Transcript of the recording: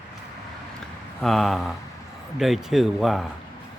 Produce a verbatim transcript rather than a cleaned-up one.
อ่า ได้ชื่อว่า